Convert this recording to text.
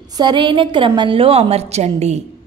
సరైన క్రమంలో అమర్చండి.